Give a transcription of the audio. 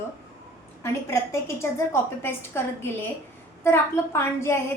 आणि प्रत्येक याच्यात जर कॉपी पेस्ट करत गेले तर आपलं पान जे आहे.